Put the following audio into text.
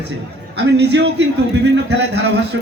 আমি নিজেও কিন্তু বিভিন্ন খেলায় ধারাভাষ্য।